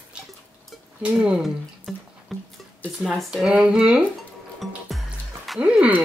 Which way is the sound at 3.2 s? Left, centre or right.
Centre.